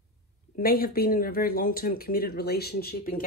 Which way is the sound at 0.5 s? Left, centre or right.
Left.